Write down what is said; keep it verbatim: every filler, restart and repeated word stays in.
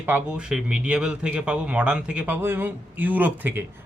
পাবো, সেই মিডিয়েভেল থেকে পাবো, মডার্ন থেকে পাবো এবং ইউরোপ থেকে।